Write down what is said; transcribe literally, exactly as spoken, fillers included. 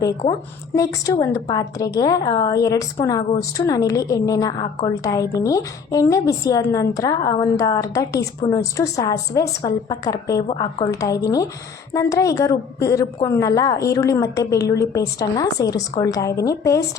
ಬೇಕು. ನೆಕ್ಸ್ಟು ಒಂದು ಪಾತ್ರೆಗೆ ಎರಡು ಸ್ಪೂನ್ ಆಗುವಷ್ಟು ನಾನಿಲ್ಲಿ ಎಣ್ಣೆನ ಹಾಕ್ಕೊಳ್ತಾ ಇದ್ದೀನಿ. ಎಣ್ಣೆ ಬಿಸಿಯಾದ ನಂತರ ಒಂದು ಅರ್ಧ ಟೀ ಸ್ಪೂನಷ್ಟು ಸಾಸಿವೆ, ಸ್ವಲ್ಪ ಕರಿಬೇವು ಹಾಕ್ಕೊಳ್ತಾ ಇದ್ದೀನಿ. ನಂತರ ಈಗ ರುಬ್ಬಿ ರುಬ್ಕೊಂಡ್ನಲ್ಲ ಈರುಳ್ಳಿ ಮತ್ತು ಬೆಳ್ಳುಳ್ಳಿ ಪೇಸ್ಟನ್ನು ಸೇರಿಸ್ಕೊಳ್ತಾ ಇದ್ದೀನಿ. ಪೇಸ್ಟ್.